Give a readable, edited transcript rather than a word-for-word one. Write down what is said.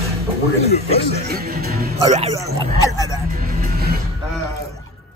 But we're gonna fix it.